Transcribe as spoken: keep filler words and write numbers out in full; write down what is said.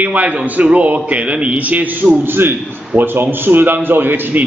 另外一种是，如果我给了你一些数字，我从数字当中也会请你。